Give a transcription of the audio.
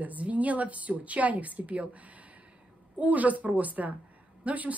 Звенело все, чайник вскипел. Ужас просто. Ну, в общем,